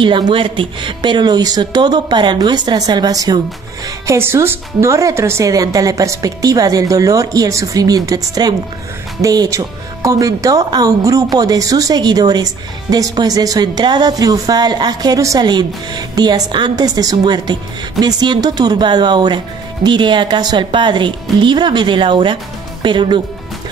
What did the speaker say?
Y la muerte, pero lo hizo todo para nuestra salvación. Jesús no retrocede ante la perspectiva del dolor y el sufrimiento extremo. De hecho, comentó a un grupo de sus seguidores después de su entrada triunfal a Jerusalén, días antes de su muerte: "Me siento turbado ahora. ¿Diré acaso al Padre, líbrame de la hora? Pero no.